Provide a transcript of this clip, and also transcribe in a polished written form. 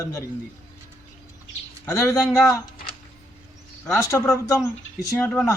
జరిగింది. అదేవిధంగా రాష్ట్ర ప్రభుత్వం ఇచ్చినటువంటి.